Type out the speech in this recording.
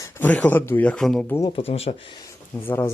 Прикладу, як воно було, тому що зараз.